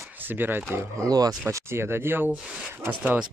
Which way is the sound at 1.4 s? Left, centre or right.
Right.